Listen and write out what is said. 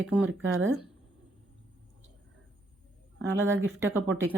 Cake മുറിക്കാറ്. ആളതാ ഗിഫ്റ്റൊക്കെ പൊട്ടിക്കണം.